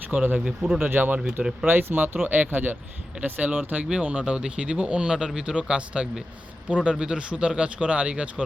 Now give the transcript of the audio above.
করা থাকবে পুরোটা জামার ভিতরে। প্রাইস মাত্র 1000। এটা সালোয়ার থাকবে, ওড়নাটাও দেখিয়ে দিব। ওড়নাটার ভিতরেও কাজ থাকবে, পুরোটার ভিতরে সুতার কাজ করা, আরি কাজ করা।